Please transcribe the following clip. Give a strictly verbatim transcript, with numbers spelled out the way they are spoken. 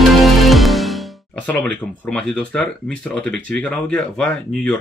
Assalomu alaykum, hurmatli do'stlar, Mister Otabek T V kanaliga va New York.